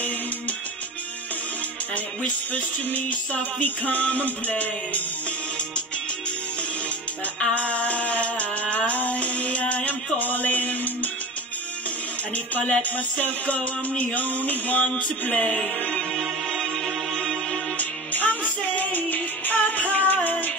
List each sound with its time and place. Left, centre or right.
2.2 s music: left
7.3 s music: left
12.5 s music: left
17.7 s music: left